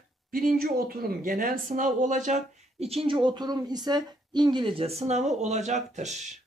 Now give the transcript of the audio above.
Birinci oturum genel sınav olacak. İkinci oturum ise İngilizce sınavı olacaktır.